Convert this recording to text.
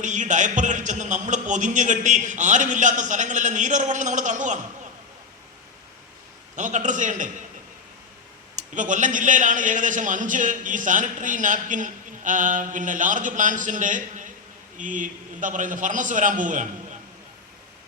ഈ ഡയപ്പറുകളിൽ ചെന്ന് നമ്മൾ പൊതിഞ്ഞു കെട്ടി ആരുമില്ലാത്ത സ്ഥലങ്ങളിലെ നീരുറവിടങ്ങൾ നമ്മൾ തള്ളുവാണ്. നമുക്ക് അഡ്രസ് ചെയ്യണ്ടേ? ഇപ്പൊ കൊല്ലം ജില്ലയിലാണ് ഏകദേശം 5 ഈ സാനിറ്ററി നാപ്കിൻ പിന്നെ ലാർജ് പ്ലാന്റ്സിന്റെ ഈ എന്താ പറയുന്ന ഫർണസ് വരാൻ പോവുകയാണ്.